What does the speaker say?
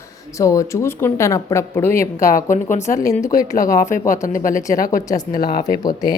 So చూసుకుంటాను అప్పుడప్పుడు. ఇంకా కొన్ని కొన్నిసార్లు ఎందుకో ఇట్లా ఆఫ్ అయిపోతుంది, భలే చిరాకు వచ్చేస్తుంది ఇలా ఆఫ్ అయిపోతే.